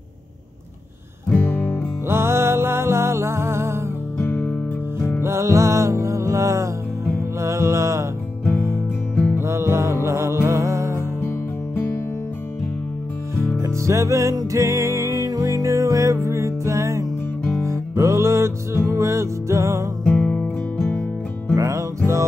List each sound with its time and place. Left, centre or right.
1.3 s music: centre
2.0 s music: right
4.2 s music: left
5.2 s music: right
9.4 s music: right
11.1 s music: left
13.6 s music: right
20.1 s music: centre
21.5 s music: right